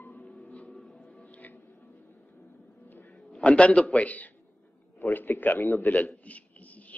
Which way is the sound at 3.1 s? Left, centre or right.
Centre.